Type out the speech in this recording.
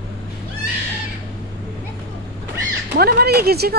मारे मारे, ये गिर जाएगा।